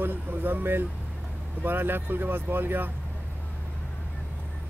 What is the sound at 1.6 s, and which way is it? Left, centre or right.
Speech, right.